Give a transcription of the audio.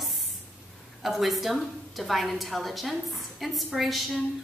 Of wisdom, divine intelligence, inspiration,